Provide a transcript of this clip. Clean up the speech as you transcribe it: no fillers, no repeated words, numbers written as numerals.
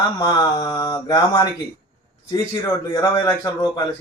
మా గ్రామానికి సీసీ రోడ్లు 20 లక్షల రూపాయలు.